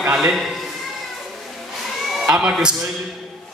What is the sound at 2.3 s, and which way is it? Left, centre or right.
Speech, centre.